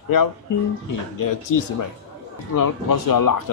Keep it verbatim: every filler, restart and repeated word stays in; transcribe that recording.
比較偏甜嘅芝士味。我我試下辣嘅。